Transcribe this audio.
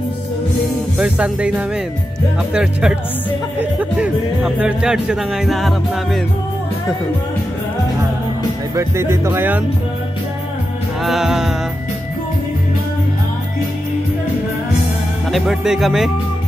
First Sunday namin after church. After church, yun ang hinaharap namin. May birthday dito ngayon. Naki-birthday kami.